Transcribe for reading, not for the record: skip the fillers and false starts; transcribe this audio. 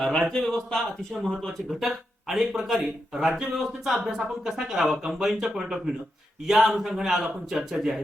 राज्यव्यवस्था अतिशय महत्वाचे घटक आणि एक प्रकारे राज्यव्यवस्थेचा अभ्यास आपण कसा करावा कंबाईनच्या पॉईंट ऑफ व्ह्यूनं, या अनुषंगाने आज आपण चर्चा जी आहे.